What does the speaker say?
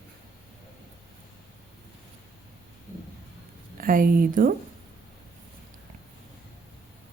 5.